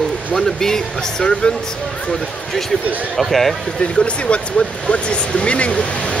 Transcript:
Want to be a servant for the Jewish people. Because they're going to see what is the meaning.